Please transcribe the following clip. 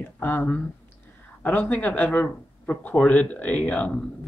I don't think I've ever recorded a